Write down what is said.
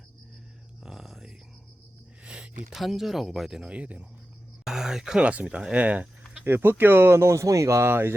이 탄저라고 봐야 되나, 이해야 되나? 아, 큰일 났습니다. 예. 벗겨 놓은 송이가 이제.